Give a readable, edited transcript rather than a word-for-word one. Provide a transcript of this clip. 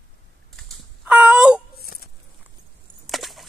Au!